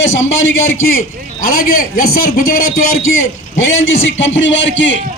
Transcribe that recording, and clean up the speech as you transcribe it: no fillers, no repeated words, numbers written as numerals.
అంబానీ గారికి, అలాగే ఎస్ఆర్ గుజరాత్ వారికి, ONGC company వారికి.